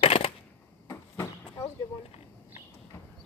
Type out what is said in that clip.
That was a good one.